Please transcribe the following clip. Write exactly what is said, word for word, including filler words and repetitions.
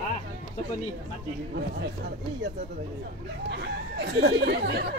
そこに。いいやつだっただけ。